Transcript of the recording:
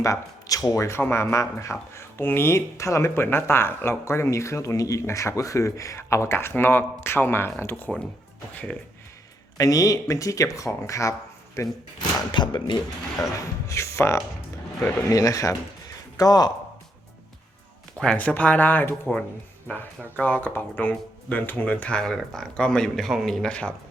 แบบโชยเข้ามามากนะครับ ตรงนี้ถ้าเราไม่เปิดหน้าต่าง เราก็ยังมีเครื่องตรงนี้อีกนะครับ ก็คือเอาอากาศข้างนอกเข้ามานะทุกคนโอเค อันนี้เป็นที่เก็บของครับ เป็นบานพับแบบนี้อ่ะฝาเปิดแบบนี้นะครับ ก็ แขวนเสื้อผ้าได้ทุกคนนะ แล้วก็กระเป๋าเดินทางอะไรต่างๆ ก็มาอยู่ในห้องนี้นะครับ